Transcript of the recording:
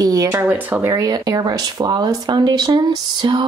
The Charlotte Tilbury Airbrush Flawless Foundation. So